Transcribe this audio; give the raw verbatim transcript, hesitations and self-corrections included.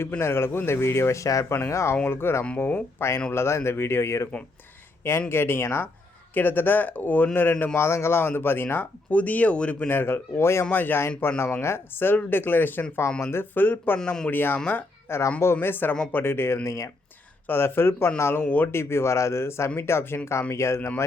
உறுப்பினர்களுக்கும் இந்த வீடியோவை ஷேர் பண்ணுங்கள். அவங்களுக்கும் ரொம்பவும் பயனுள்ளதாக இந்த வீடியோ இருக்கும். ஏன்னு கேட்டிங்கன்னா, கிட்டத்தட்ட ஒன்று ரெண்டு மாதங்களாக வந்து பார்த்திங்கன்னா புதிய உறுப்பினர்கள் ஓஎம்மாக ஜாயின் பண்ணவங்க self declaration form வந்து ஃபில் பண்ண முடியாமல் ரொம்பவுமே சிரமப்பட்டுக்கிட்டு இருந்தீங்க. ஸோ அதை ஃபில் பண்ணாலும் ஓடிபி வராது, சப்மிட் ஆப்ஷன் காமிக்காது, இந்த மாதிரி.